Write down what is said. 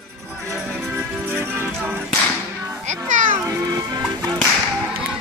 Это.